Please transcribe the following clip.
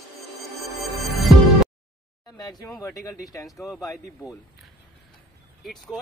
Maximum vertical distance covered by the ball. It's called.